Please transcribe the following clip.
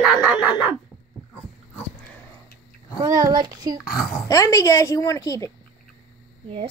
Nom, nom, nom, nom. Let me guess, you want to keep it. Yes.